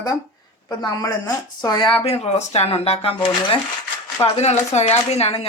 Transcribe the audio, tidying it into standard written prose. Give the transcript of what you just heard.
അപ്പം നമ്മളിന്ന് സോയാബീൻ റോസ്റ്റാണ് ഉണ്ടാക്കാൻ പോകുന്നത്. അപ്പോൾ അതിനുള്ള സോയാബീനാണ്.